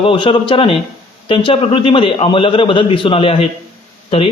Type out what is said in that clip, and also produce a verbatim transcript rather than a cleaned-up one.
व औषधोपचाराने त्यांच्या प्रकृतीमध्ये आमूलाग्र बदल दिसून आले आहेत. तरी.